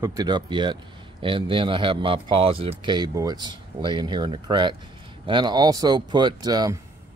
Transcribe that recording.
Hooked it up yet. And then I have my positive cable. It's laying here in the crack. And I also put